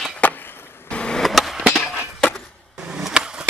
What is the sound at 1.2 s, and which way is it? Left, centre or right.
Skateboard, centre.